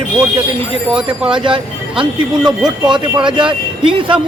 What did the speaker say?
Vote যাতে নিজে করাতে পারা যায়, শান্তিপূর্ণ ভোট করাতে পারা যায়, হিংসা।